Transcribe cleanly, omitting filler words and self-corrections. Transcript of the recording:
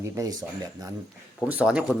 วิตไม่ได้สอนแบบนั้น ผมสอนให้คน